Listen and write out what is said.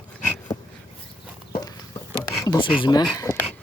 Bu sözüme.